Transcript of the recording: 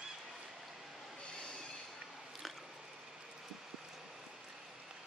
(no speech)